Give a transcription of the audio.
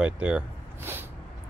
Right there.